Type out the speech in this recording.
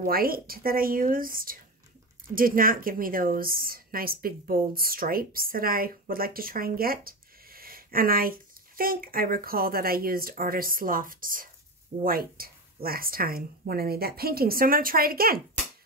White that I used did not give me those nice big bold stripes that I would like to try and get. And I think I recall that I used Artistloft's white last time when I made that painting. So I'm going to try it again.